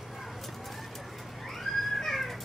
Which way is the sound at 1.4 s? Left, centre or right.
Centre.